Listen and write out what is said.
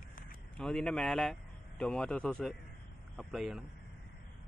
നമ്മളിതിന്റെ മേലെ tomato sauce apply ചെയ്യണം.